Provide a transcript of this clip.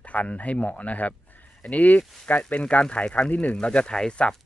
ทันให้เหมาะนะครับ อันนี้เป็นการไถครั้งที่หนึ่งเราจะไถสับ